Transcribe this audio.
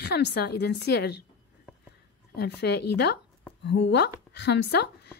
5. إذا سعر الفائدة هو 5.